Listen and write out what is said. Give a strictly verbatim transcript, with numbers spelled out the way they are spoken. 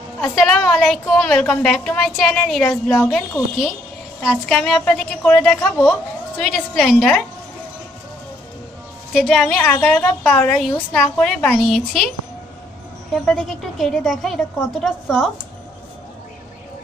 আসসালামু আলাইকুম, welcome back to my channel Ira's blog and cooking. আজকে আমি আপনাদেরকে করে দেখাবো সুইট স্প্লেন্ডার, যেটা আমি agar agar powder use না করে বানিয়েছি। আপনাদেরকে একটু কেটে দেখাই এটা কতটা সফট।